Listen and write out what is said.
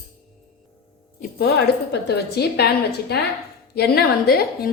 இப்போது அடுப்பு பற்ற வச்சு பேன் வச்சுட்டேன். எண்ணெய் வந்து இந்த